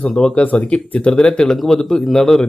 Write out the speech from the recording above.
സ്വന്തമാക്കാൻ സാധിക്കും. ചിത്രത്തിലെ തെലുങ്ക് പതിപ്പ് ഇന്നാണ്.